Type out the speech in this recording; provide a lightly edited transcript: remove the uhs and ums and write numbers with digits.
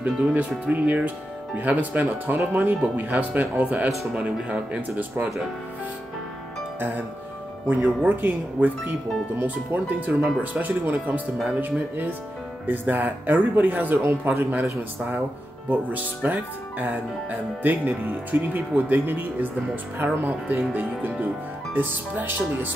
Been doing this for 3 years. We haven't spent a ton of money, but we have spent all the extra money we have into this project. And when you're working with people, the most important thing to remember, especially when it comes to management, is that everybody has their own project management style, but respect and dignity, treating people with dignity is the most paramount thing that you can do, especially.